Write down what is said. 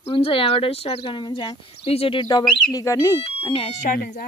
हुन्छ, यहाँबाट स्टार्ट गर्नु मिल्छ। यहाँ दुईचोटि डबल क्लिक गर्ने अनि यहाँ स्टार्ट हुन्छ।